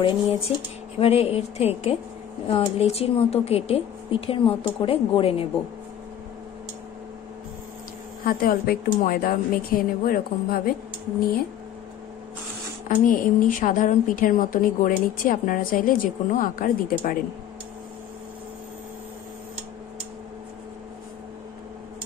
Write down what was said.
করে নিয়েছি। এবারে এর থেকে লেচির মতো কেটে পিঠের মতো করে গড়ে নেব। হাতে অল্প একটু ময়দা মেখে নেব এরকমভাবে নিয়ে। আমি এমনি সাধারণ পিঠের মতনই গড়ে নিচ্ছি, আপনারা চাইলে যে কোনো আকার দিতে পারেন।